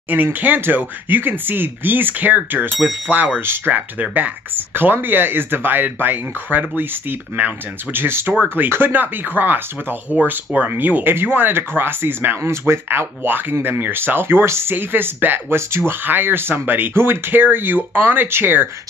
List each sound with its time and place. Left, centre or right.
0.1 s speech: right
3.7 s speech: right
8.3 s speech: right
8.6 s speech: right